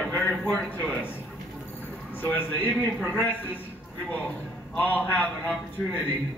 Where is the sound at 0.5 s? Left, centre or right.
Centre.